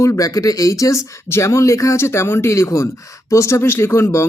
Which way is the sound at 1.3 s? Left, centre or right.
Left.